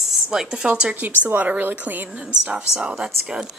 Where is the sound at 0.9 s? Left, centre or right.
Right.